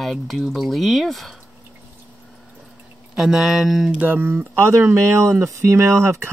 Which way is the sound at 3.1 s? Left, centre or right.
Centre.